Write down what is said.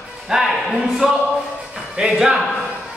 Dai, pulso e jump.